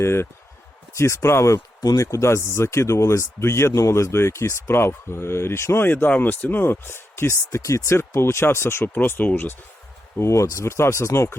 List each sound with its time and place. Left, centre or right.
0.0 s speech: left
1.5 s speech: left
10.2 s speech: left